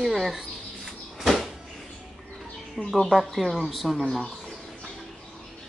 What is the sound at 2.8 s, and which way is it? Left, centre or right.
Speech, centre.